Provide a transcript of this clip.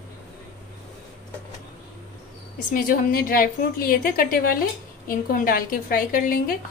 इसमें जो हमने ड्राई फ्रूट लिए थे कटे वाले, इनको हम डाल के फ्राई कर लेंगे।